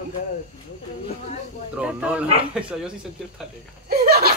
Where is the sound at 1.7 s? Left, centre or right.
Centre.